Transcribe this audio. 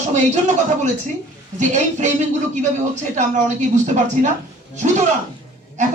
সময় এই জন্য কথা বলেছি যে এই ফ্রেমিং গুলো কিভাবে হচ্ছে এটা আমরা অনেকেই বুঝতে পারছি না। সুতরাং এখন।